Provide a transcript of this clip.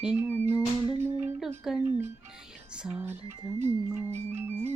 ನಿನ್ನ ನೋಡಲೆರಡು ಕಣ್ಣು ಸಾಲದಮ್ಮ.